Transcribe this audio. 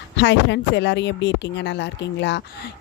Hi friends, எல்லோரும் எப்படி இருக்கீங்க? நல்லா இருக்கீங்களா?